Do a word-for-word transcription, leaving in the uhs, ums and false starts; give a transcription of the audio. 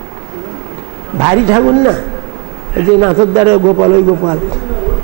ভারী ঠাকুর না, যে নাথদ্বারে গোপাল, ওই গোপাল।